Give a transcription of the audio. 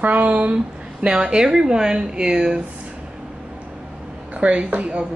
Chrome. Now everyone is crazy over